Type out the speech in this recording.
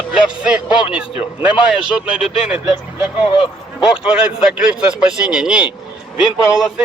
Для всіх повністю. Немає жодної людини, для кого Бог Творець закрив це спасіння. Ні. Він проголосив.